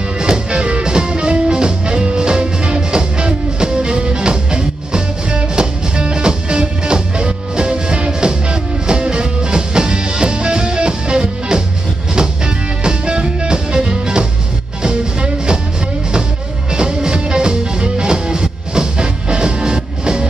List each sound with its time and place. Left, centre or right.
0.2 s music: right
12.8 s music: right
16.7 s music: right